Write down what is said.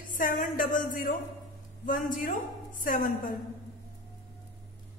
700107 पर।